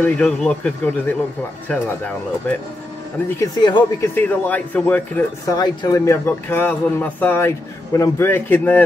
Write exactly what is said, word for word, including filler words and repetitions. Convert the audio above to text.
Really does look as good as it looks. I'll turn that down a little bit. And as you can see, I hope you can see the lights are working at the side, telling me I've got cars on my side. When I'm braking there,